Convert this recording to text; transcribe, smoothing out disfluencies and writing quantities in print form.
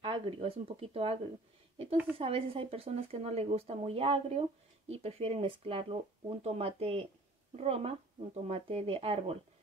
Agrio, es un poquito agrio. Entonces a veces hay personas que no les gusta muy agrio y prefieren mezclarlo un tomate Roma, un tomate de árbol.